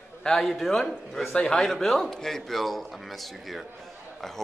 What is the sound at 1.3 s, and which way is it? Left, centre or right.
Speech, centre.